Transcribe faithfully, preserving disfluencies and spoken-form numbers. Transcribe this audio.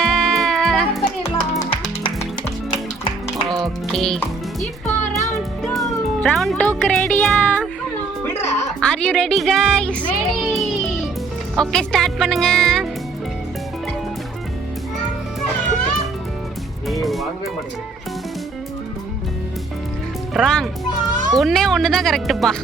பண்ணிடலாம். ஓகே. இப்போ round two. Round டூக்கு ரெடியா? Are you ready guys? Ready. Okay, start பண்ணுங்க. நீ வாங்கவே மாட்டேங்கிற. ராங். ஒன்னே ஒன்று தான் கரெக்டுப்பா.